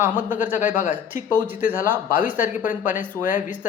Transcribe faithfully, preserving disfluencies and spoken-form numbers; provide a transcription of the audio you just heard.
अहमदनगरच्या काही भागात ठीक पाऊस जिथे झाला, बावीस तारखेपर्यंत पाण्याची सोय आहे. वीस.